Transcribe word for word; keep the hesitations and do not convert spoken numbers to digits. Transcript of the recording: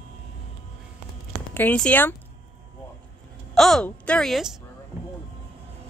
Can you see him? What? Oh, there he is. Right around the corner.